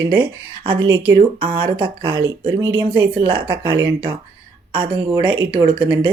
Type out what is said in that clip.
അതിലേക്കൊരു 6 തക്കാളി, ഒരു മീഡിയം സൈസുള്ള തക്കാളിയാണ് കേട്ടോ, അതും കൂടെ ഇട്ട് കൊടുക്കുന്നുണ്ട്.